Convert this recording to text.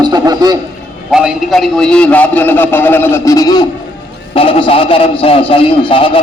నష్టపోతే వాళ్ళ ఇంటికాడికి పోయి రాత్రి అనగా పగలనగా తిరిగి వాళ్ళకు సహకారం.